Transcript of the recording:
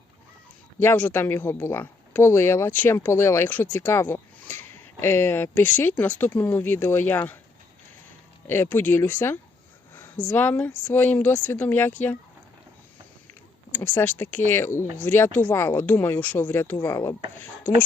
Я вже там його була полила. Чим полила, якщо цікаво, пишіть. В наступному відео я поділюся з вами своїм досвідом, як я все ж таки врятувала. Думаю, що врятувала. Тому